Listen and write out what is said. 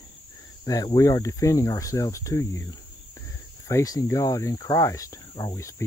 That we are defending ourselves to you. Facing God in Christ are we speaking.